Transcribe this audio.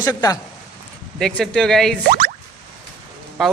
शकता, देख सकते हो गाईज.